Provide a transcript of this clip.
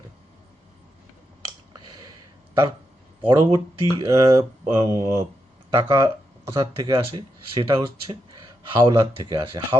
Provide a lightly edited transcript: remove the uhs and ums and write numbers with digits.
তার পরবর্তী টাকা কোথার থেকে আসে? সেটা হচ্ছে হাওলাত থেকে আসে।